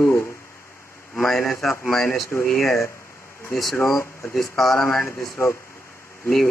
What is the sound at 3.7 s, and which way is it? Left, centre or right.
Speech, left.